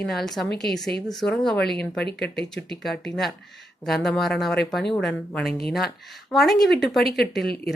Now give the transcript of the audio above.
சமிக்கை செய்து சுரங்க வழியின் படிக்கட்டை சுட்டி காட்டினார். கந்தமாறன் அவரை பணிவுடன் வணங்கினான். வணங்கிவிட்டு படிக்கட்டில்